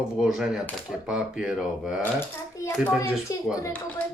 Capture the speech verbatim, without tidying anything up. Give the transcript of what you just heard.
Włożenia takie papierowe. Taty, ja powiem Ty będziesz wkładał. ci, którego.